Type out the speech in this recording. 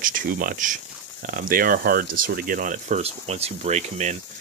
Too much. They are hard to sort of get on at first, but once you break them in,